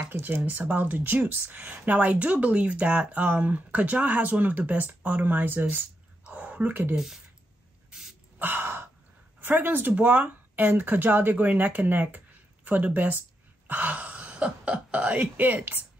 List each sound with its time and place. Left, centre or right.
0.1 s speech: right
6.2 s whispering: right
8.4 s sigh: right
9.4 s speech: right